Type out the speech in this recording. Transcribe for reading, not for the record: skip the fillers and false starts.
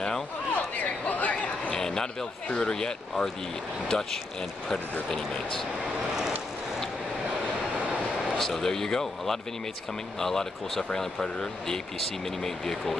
Now. And not available for pre-order yet are the Dutch and Predator Minimates. So there you go. A lot of Minimates coming, a lot of cool stuff for Alien Predator. The APC Minimate vehicle